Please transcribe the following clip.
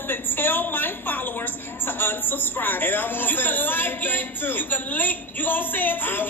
And tell my followers to unsubscribe. And I'm gonna say You can like it. Too. You can link. You gonna say it too.